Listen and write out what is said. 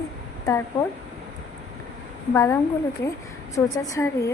তারপর বাদামগুলোকে চোচা ছাড়িয়ে।